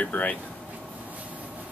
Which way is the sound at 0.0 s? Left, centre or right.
Left.